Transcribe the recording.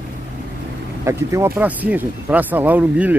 Aqui tem uma pracinha, gente, Praça Lauro Müller.